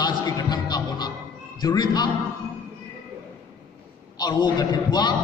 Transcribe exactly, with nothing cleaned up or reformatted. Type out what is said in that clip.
राज्य के गठन का होना जरूरी था और वो गठित हुआ।